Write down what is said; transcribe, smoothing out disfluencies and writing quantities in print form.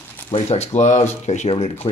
Latex gloves in case you ever need to clean.